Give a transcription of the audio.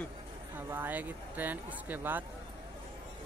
अब आएगी ट्रेन इसके बाद।